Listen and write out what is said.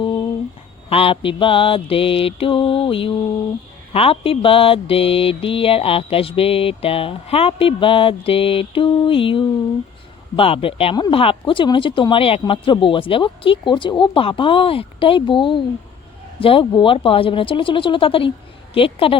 Happy birthday to you, happy birthday dear Akash বেটা, happy birthday to you. বাপরে, এমন ভাব করছে মনে হচ্ছে তোমারই একমাত্র বউ আছে। দেখো কি করছে, ও বাবা একটাই বউ। যাই হোক, বউ আর পাওয়া যাবে না। চলো চলো চলো তাড়াতাড়ি কেক কাটা।